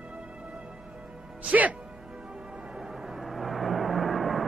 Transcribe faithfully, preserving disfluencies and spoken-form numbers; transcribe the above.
Shit!